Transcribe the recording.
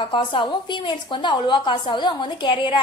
Cos ஆகும். ஃபீமேல்ஸ்க்கு வந்து அவ்வளோவா காஸ் ஆகுது, அவங்க வந்து கேரியரா.